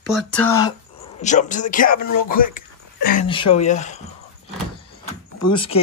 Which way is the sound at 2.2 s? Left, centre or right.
Left.